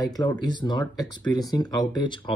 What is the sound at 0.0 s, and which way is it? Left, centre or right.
Speech, centre.